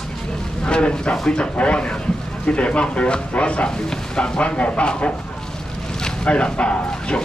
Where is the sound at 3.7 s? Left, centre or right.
Centre.